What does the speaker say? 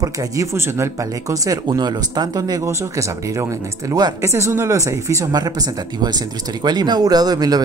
Porque allí funcionó el Palais Concert, uno de los tantos negocios que se abrieron en este lugar. Este es uno de los edificios más representativos del Centro Histórico de Lima. Inaugurado en